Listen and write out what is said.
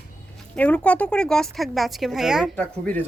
এগুলো কত করে গজ থাকবে আজকে ভাইয়া? রেটটা খুবই।